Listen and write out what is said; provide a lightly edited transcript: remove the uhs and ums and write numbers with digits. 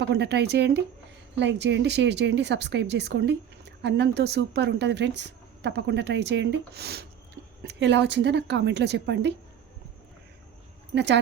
తప్పకుండా ట్రై చేయండి. లైక్ చేయండి, షేర్ చేయండి, సబ్స్క్రైబ్ చేసుకోండి. అన్నంతో సూపర్ ఉంటుంది ఫ్రెండ్స్, తప్పకుండా ట్రై చేయండి. ఎలా వచ్చిందో నాకు కామెంట్లో చెప్పండి. నా ఛానల్.